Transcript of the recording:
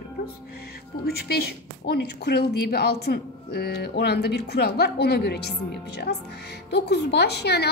Bu 3, 5, 13 kuralı diye bir altın oranda bir kural var. Ona göre çizim yapacağız. 9 baş, yani.